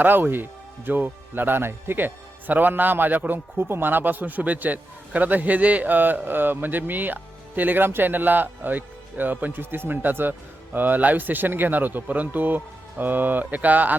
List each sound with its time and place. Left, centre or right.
0.0 s speech: right